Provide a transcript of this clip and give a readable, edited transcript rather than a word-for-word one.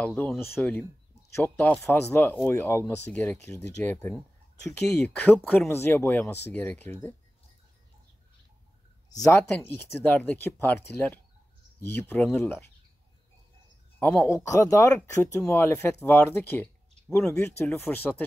Aldı, onu söyleyeyim. Çok daha fazla oy alması gerekirdi CHP'nin. Türkiye'yi kıpkırmızıya boyaması gerekirdi. Zaten iktidardaki partiler yıpranırlar. Ama o kadar kötü muhalefet vardı ki bunu bir türlü fırsata